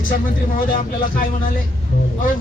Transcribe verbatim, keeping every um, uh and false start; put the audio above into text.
शिक्षण मंत्री महोदय आपल्याला काय म्हणाले? अहो.